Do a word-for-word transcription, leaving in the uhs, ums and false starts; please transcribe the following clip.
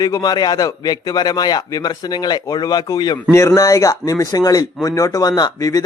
സൂര്യകുമാർ യാദവ് വ്യക്തിപരമായ വിമർശനങ്ങളെ ഒഴിവാക്കുകയും നിർണായക നിമിഷങ്ങളിൽ മുന്നോട്ട് വന്ന വിവിധ.